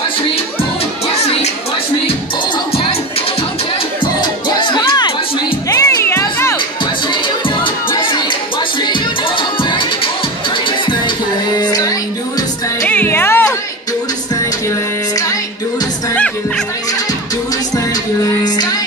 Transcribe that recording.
Watch me, ooh, watch me, watch me, ooh, okay, okay, ooh, watch me, Come on. Watch me. There you go, go. Watch me, ooh, watch me, watch me, ooh, okay, ooh. Do the stanky leg, do the stanky There you go. Do the stanky leg, do the stanky leg, do the stanky leg.